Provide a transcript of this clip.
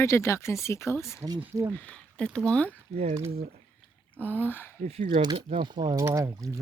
Are the ducks and seagulls? Can you see them? That one? Yeah, Oh. If you go, they'll fly away.